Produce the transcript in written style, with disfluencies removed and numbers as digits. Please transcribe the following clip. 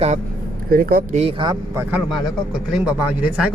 กลับคืนให้ครบดีครับ ปล่อยเข้าลงมาแล้วก็กดคันเร่งเบาๆอยู่เลนซ้าย